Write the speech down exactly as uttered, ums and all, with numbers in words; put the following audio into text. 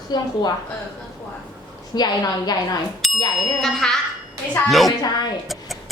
เครื่องครัว เออเครื่องครัว ใหญ่หน่อยใหญ่หน่อย ใหญ่นิดนึง กระทะ ไม่ใช่ ไม่ใช่